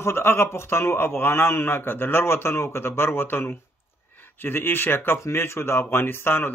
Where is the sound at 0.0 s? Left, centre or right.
Left.